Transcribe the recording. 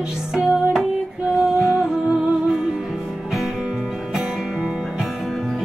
Никак.